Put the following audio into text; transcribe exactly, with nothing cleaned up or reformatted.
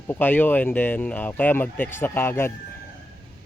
Po kayo and then uh, kaya mag-text na kaagad.